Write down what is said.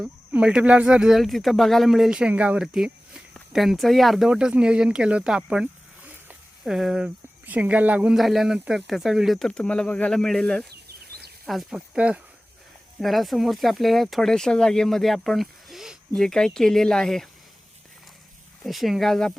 मल्टीप्लायरचा result तिथं बघायला मिळेल शेंगावरती. त्यांचंही अर्धवटच नियोजन केलं होतं आपण. शेंगा लागून झाल्यानंतर त्याचा व्हिडिओ तर तुम्हाला बघायला मिळेलच. आज फक्त घरासमोरच्या आपल्या ह्या थोड्याशा जागेमध्ये आपण जे काही केलेलं आहे त्या शेंगा आज आपण.